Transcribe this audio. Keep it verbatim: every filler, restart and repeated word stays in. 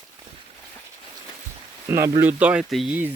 Наблюдайте, їздіть.